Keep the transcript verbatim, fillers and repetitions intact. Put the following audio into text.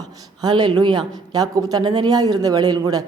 ஹல்லேலூயா. யாக்கோபு தன்னந்தனியாக இருந்த வேளையிலும் கூட.